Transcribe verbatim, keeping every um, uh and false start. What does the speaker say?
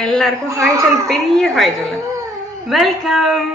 எல்லாருக்கும் ஹாய் சொல், பெரிய ஹாய் சொல்லு. Welcome.